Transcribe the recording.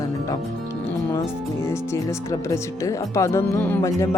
കേട്ടോ, നമ്മൾ steel scrubber വെച്ചിട്ട്. അപ്പോൾ അതൊന്നും വലിയ.